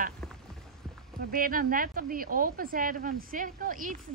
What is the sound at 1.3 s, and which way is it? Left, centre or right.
Speech, right.